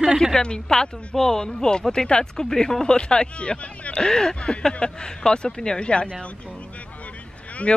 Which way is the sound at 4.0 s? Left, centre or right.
Centre.